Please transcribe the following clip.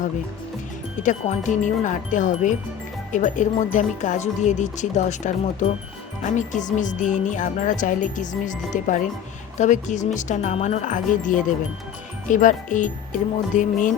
হবে। এটা কন্টিনিউ নাড়তে হবে। এবার এর মধ্যে আমি কাজু দিয়ে দিচ্ছি 10টার মতো। আমি কিশমিশ দিইনি, আপনারা চাইলে কিশমিশ দিতে পারেন, তবে কিশমিশটা নামানোর আগে দিয়ে দেবেন। এবার এর মধ্যে মেন